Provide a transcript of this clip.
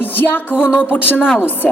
Як воно починалося?